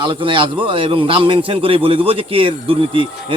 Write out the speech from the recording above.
আলোচনায় আসবো এবং নাম মেনশন করে বলে দেবো যে কে এর দুর্নীতি।